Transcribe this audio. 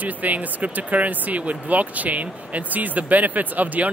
Two things, cryptocurrency with blockchain, and sees the benefits of the